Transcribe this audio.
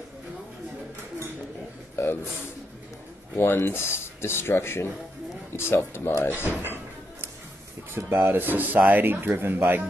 Of one's destruction and self-demise. It's about a society driven by